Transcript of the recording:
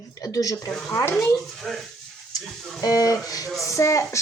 Дуже прям гарний. Це.